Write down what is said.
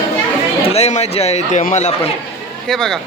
लय मजा येते मला पण. हे बघा.